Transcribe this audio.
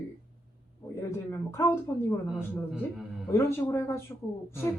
뭐 예를 들면 뭐 크라우드 펀딩으로 나눠준다든지 뭐 이런 식으로 해가지고 수익.